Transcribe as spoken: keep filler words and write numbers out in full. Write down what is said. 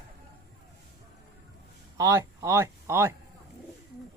আয় আয় আয়।